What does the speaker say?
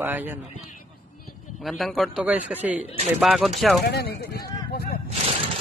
Ayan, oh. Magandang court to guys kasi may bakod siya, oh.